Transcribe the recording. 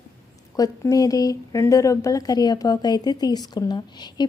కొత్తిమీర, 2 రొబ్బల కరివేపాకు అయితే తీసుకున్నా.